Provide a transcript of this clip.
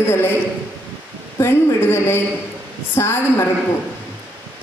விடுதலை, பெண் விடுதலை, சாதி மறுப்பு.